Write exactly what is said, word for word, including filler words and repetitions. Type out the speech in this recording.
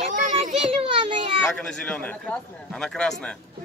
Она зеленая. Как она зеленая? Она красная. Она красная.